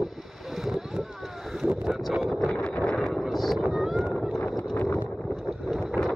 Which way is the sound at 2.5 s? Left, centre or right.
Left.